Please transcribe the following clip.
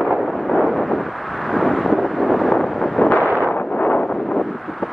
(no speech)